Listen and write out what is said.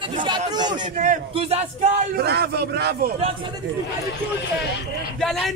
Τους γιατρούς, τους δασκάλους. Μπράβο, μπράβο. Διώξατε τους μηχανικούς, για να είναι.